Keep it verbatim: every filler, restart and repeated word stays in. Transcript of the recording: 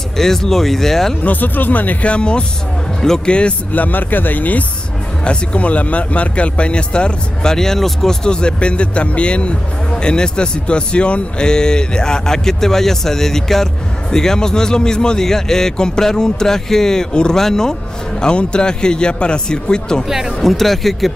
Es lo ideal. Nosotros manejamos lo que es la marca Dainese, así como la ma- marca Alpinestars. Varían los costos, depende también en esta situación eh, a, a qué te vayas a dedicar. Digamos, no es lo mismo diga, eh, comprar un traje urbano a un traje ya para circuito. Claro. Un traje que